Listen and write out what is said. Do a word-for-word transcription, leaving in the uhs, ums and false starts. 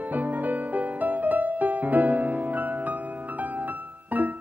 (no speech)